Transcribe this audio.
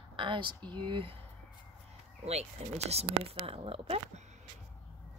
as you like. Let me just move that a little bit.